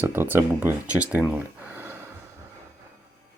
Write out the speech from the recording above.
То це був би чистий нуль.